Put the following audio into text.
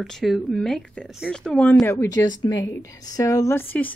To make this. Here's the one that we just made. So let's see.